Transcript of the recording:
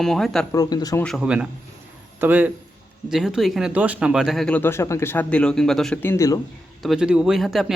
হয় তারপরেও কিন্তু সমস্যা হবে না। তবে যেহেতু এখানে 10 নাম্বার, দেখা গেল 10-এ আপনাকে 7 দিল কিংবা 10-এ 3 দিল, তবে যদি উভয় হাতে আপনি